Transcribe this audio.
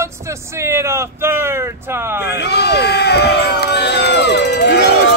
Wants to see it a third time? You know what's